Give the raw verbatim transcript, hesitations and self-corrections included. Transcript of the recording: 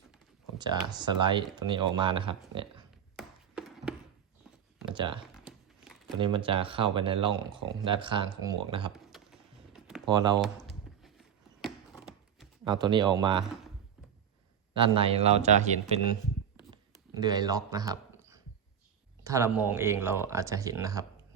ผมจะสไลด์ตัวนี้ออกมานะครับ เนี่ย มันจะ ตัวนี้มันจะเข้าไปในร่องของด้านข้างของหมวกนะครับ พอเรา เอาตัวนี้ออกมา ด้านในเราจะเห็นเป็น เดือยล็อกนะครับ ถ้าเรามองเองเราอาจจะเห็นนะครับ